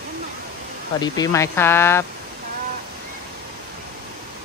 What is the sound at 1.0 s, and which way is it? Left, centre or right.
Speech, centre.